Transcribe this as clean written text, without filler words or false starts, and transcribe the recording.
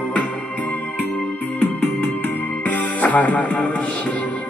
살며시.